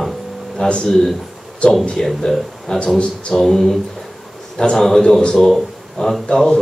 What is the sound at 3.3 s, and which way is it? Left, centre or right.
A man's voice, centre.